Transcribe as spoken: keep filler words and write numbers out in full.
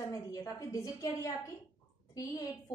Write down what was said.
में दी है। तो आपकी डिजिट क्या दी है आपकी, three eight four.